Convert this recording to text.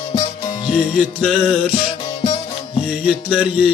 Yiğitler, yiğitler.